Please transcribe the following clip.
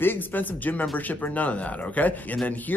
big expensive gym membership or none of that, okay? And then here